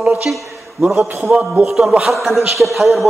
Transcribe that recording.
Bunaqa tuhmat, bo'xton va har qanday ishga tayyor.